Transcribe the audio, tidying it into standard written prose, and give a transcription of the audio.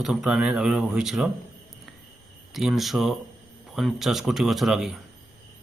প্রথম প্রাণের আবির্ভাব হয়েছিল 350 কোটি বছর আগে।